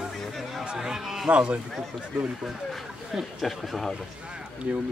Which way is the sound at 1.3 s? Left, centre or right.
Right.